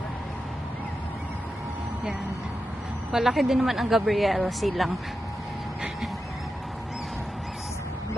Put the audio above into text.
Yan. Malaki din naman ang Gabriela Silang.